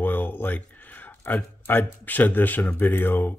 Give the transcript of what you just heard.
Oil. Like I said this in a video.